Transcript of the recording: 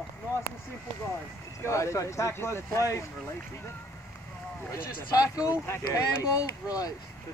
Nice and simple, guys. Let's go. So tacklers, please. Release, is it? Just tackle, handball, release.